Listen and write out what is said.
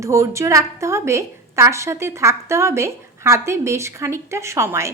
ধৈর্য রাখতে হবে, তার সাথে থাকতে হবে হাতে বেশ খানিকটা সময়।